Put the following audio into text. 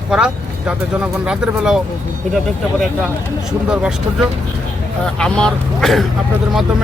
করা, যাতে জনগণ রাতের বেলাও এটা দেখতে পারে একটা সুন্দর ভাস্কর্য। আমার আপনাদের মাধ্যমে।